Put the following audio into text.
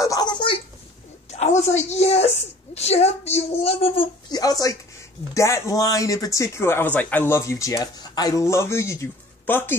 I was like, yes, Jeff, you lovable. I was like, that line in particular, I was like, I love you, Jeff. I love you, you fucking.